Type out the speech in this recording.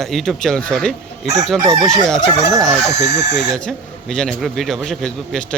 YouTube channel, sorry, YouTube channel তো অবশ্যই আছে বন্ধু, আর একটা ফেসবুক পেজ আছে মিজান এগ্রো বিডি, অবশ্যই ফেসবুক পেজটা।